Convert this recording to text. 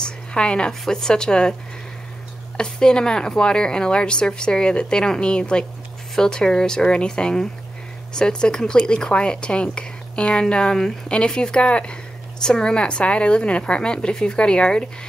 High enough with such a thin amount of water and a large surface area that they don't need like filters or anything. So it's a completely quiet tank. And if you've got some room outside, I live in an apartment, but if you've got a yard,